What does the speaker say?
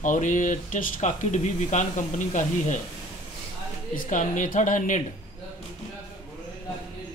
और ये टेस्ट का किट भी विकान कंपनी का ही है। इसका मेथड है नेड।